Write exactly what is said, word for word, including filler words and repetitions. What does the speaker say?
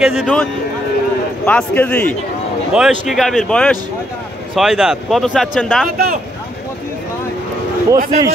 KG দুধ? পাঁচ KG. বয়স কি গাভীর? বয়স ছয় দাঁত। কত চাচ্ছেন দাম? পঁচিশ।